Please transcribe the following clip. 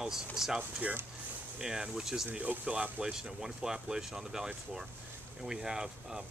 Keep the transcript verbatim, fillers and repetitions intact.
South of here, and which is in the Oakville appellation, a wonderful appellation on the valley floor. And we have um,